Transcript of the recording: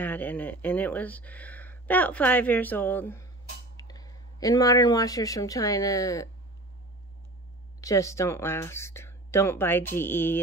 Had in it, and it was about 5 years old. And modern washers from China just don't last. Don't buy GE.